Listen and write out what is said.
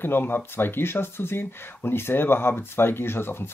Genommen habe, zwei Geishas zu sehen und ich selber habe zwei Geishas auf dem